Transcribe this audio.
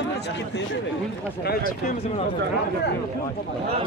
Chiqib ketdi.